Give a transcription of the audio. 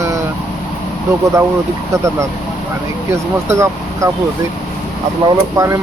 डोकं दाबून होती खतरनाक आणि केस मस्त कापत होते. आता लावलं पाणी.